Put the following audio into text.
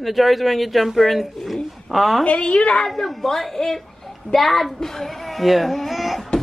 Najari's wearing your jumper and And you have the button. Dad. Yeah.